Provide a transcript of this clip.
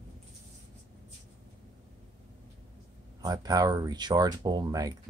High power rechargeable